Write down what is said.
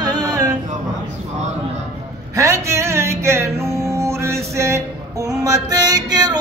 है जिनके नूर से उम्मत के।